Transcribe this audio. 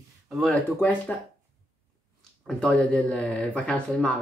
Avevo letto questa, Antonia delle Vacanze al Mare.